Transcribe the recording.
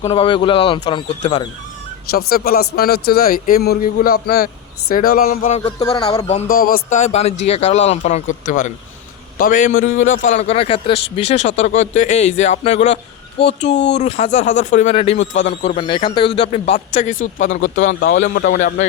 কোনোভাবে এগুলো লালন পালন করতে পারেন। সবচেয়ে প্লাস পয়েন্ট হচ্ছে যে এই মুরগিগুলো আপনার সেটাও লালন পালন করতে পারেন, আবার বন্ধ অবস্থায় বাণিজ্যিক আকারেও লালন পালন করতে পারেন। তবে এই মুরগিগুলো পালন করার ক্ষেত্রে বিশেষ সতর্ক হচ্ছে এই যে আপনার এগুলো প্রচুর হাজার হাজার পরিমাণে ডিম উৎপাদন করবেন না। এখান থেকে যদি আপনি বাচ্চা কিছু উৎপাদন করতে পারেন তাহলে মোটামুটি আপনার।